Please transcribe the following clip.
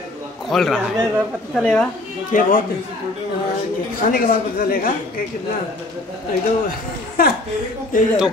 खोल रहा है। पता चलेगा कि बहुत खाने के बाद पता चलेगा कि कितना एकदम। तो।